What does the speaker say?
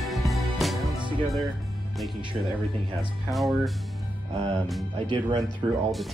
Together, making sure that everything has power. I did run through all the